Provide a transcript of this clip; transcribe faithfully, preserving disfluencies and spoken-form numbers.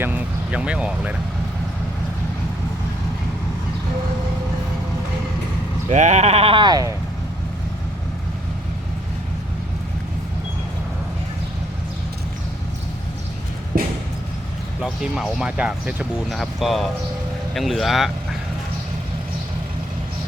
ยังยังไม่ออกเลยนะ ได้ ล็อกที่เหมามาจากเพชรบูรณ์นะครับ ก็ ยังเหลือ